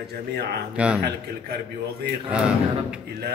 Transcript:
جميعا من حلق الكرب وضيق. آمين. إلى.